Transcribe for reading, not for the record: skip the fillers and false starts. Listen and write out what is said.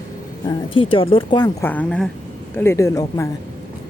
ที่จอดรถกว้างขวางนะคะ ก็เลยเดินออกมา